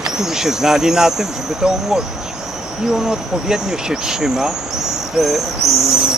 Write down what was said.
Którzy się znali na tym, żeby to ułożyć. I on odpowiednio się trzyma.